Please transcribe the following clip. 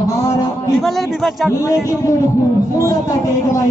लेकिन खूबसूरत अटैक भाई।